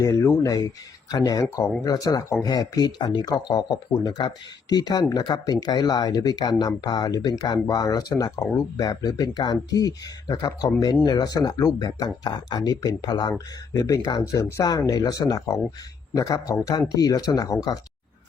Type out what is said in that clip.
รียนรู้ในแขนงของลักษณะของ hairpiece อันนี้ก็ขอขอบคุณนะครับ ที่ท่านนะครับเป็น guideline หรือเป็นการนำพา หรือเป็นการวางลักษณะของรูปแบบ หรือเป็นการที่นะครับคอมเมนต์ในลักษณะรูปแบบต่างๆ อันนี้เป็นพลัง หรือเป็นการเสริมสร้างในลักษณะของนะครับของท่านที่ลักษณะของการ